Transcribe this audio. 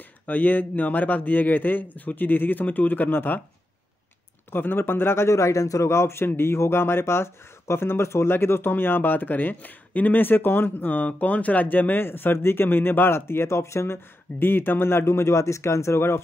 ये हमारे पास दिए गए थे, सूची दी थी कि इसमें चूज करना था। तो क्वेश्चन नंबर 15 का जो राइट आंसर होगा ऑप्शन डी होगा हमारे पास। क्वेश्चन नंबर 16 की दोस्तों हम यहाँ बात करें, इनमें से कौन से राज्य में सर्दी के महीने बाढ़ आती है? तो ऑप्शन डी तमिलनाडु में जो आती है इसका आंसर होगा।